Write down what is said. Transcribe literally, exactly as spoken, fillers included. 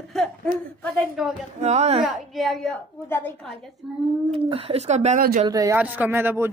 पता नहीं हो गया। हाँ। गया गया वो ज्यादा ही खा गया। इसका मैदा जल रहा है यार, इसका मैदा बहुत।